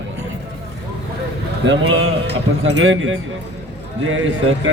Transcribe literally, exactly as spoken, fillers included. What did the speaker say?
त्यामुळं आपण सगळ्यांनीच जे सहकार.